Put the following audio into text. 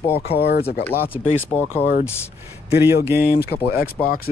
Ball cards. I've got lots of baseball cards, video games, a couple of Xboxes.